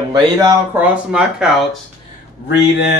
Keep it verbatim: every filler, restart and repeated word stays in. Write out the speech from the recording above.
Laid out across my couch, reading.